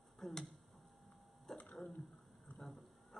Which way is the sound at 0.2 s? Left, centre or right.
Centre.